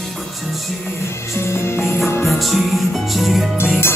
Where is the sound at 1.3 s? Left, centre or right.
Left.